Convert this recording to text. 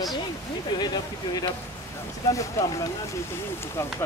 Keep your head up, keep your head up. Sigambye kutambula, ngambye kenyini.